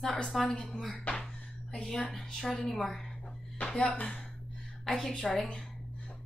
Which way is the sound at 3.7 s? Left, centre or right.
Left.